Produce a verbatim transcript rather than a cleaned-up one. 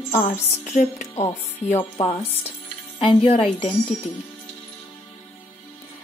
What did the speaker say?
Are stripped of your past and your identity.